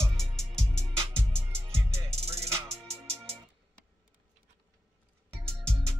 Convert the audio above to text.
Keep that, bring it on.